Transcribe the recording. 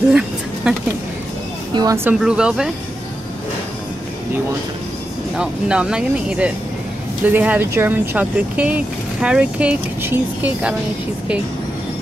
Do that time. You want some blue velvet? Do you want it? No, I'm not gonna eat it. Do they have a German chocolate cake, carrot cake, cheesecake? I don't eat cheesecake.